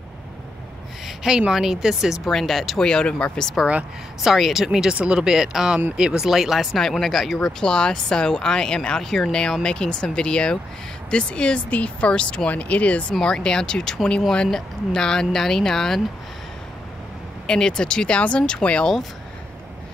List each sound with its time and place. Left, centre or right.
1.0 s a sound: centre
1.5 s speech: centre
4.2 s speech: centre
17.5 s speech: centre